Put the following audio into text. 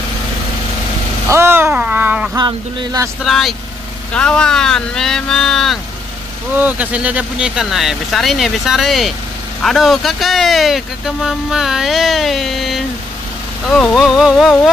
Oh, alhamdulillah strike. Kawan, memang. Oh, kasih lihat dia punya ikan. Nah, besar ini, besar eh. Aduh, kakak, kakak mama eh. Oh.